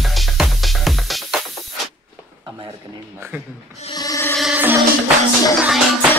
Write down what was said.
American.